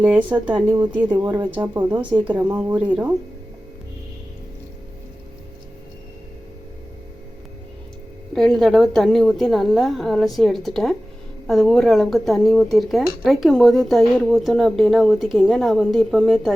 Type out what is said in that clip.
லேசாக தண்ணி ஊற்றி இதை ஊற வச்சா போதும், சீக்கிரமாக ஊறிடும். 2 தடவை தண்ணி ஊற்றி நல்லா அலசி எடுத்துட்டேன். அது ஊறுற அளவுக்கு தண்ணி ஊற்றிருக்கேன். அரைக்கும் போது தயிர் ஊற்றணும் அப்படின்னா ஊற்றிக்கிங்க. நான் வந்து இப்போவுமே.